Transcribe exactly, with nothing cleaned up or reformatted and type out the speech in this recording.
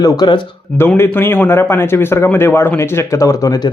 लवकरच दौंड येथूनही होणाऱ्या पाण्याच्या विसर्गामध्ये वाढ होण्याची शक्यता वर्तवण्यात येत.